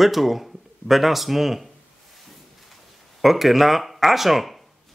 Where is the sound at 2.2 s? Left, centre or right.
Centre.